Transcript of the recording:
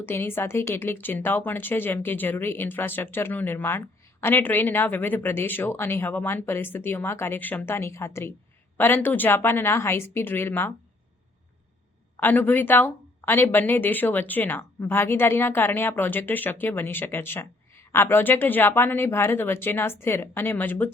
તેની સાથે કેટલીક ચિંતાઓ પણ છે, જેમ કે જરૂરી ઇન્ફ્રાસ્ટ્રક્ચરનું નિર્માણ અને ટ્રેનના વિવિધ પ્રદેશો અને હવામાન પરિસ્થિતિઓમાં કાર્યક્ષમતાની ખાતરી. પરંતુ જાપાનના હાઈસ્પીડ રેલમાં અનુભવિતાઓ અને બંને દેશો વચ્ચેના ભાગીદારીના કારણે આ પ્રોજેક્ટ શક્ય બની શકે છે. આ પ્રોજેક્ટ જાપાન અને ભારત વચ્ચેના સ્થિર અને મજબૂત.